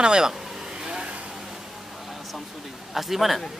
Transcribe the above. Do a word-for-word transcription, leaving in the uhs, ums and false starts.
Namanya, Bang? Ya, Samsudin. Asli mana?